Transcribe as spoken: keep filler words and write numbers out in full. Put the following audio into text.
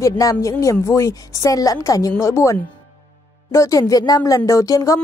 Việt Nam những niềm vui, xen lẫn cả những nỗi buồn. Đội tuyển Việt Nam lần đầu tiên góp.